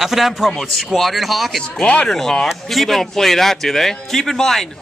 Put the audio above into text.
F&M promo Squadron Hawk is Squadron Hawk? People don't play that, do they? Keep in mind,